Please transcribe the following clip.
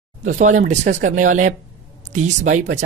दोस्तों आज हम डिस्कस करने वाले हैं 30 बाई 50।